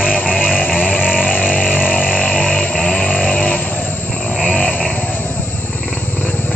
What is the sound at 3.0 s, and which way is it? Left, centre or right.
Vehicle, left.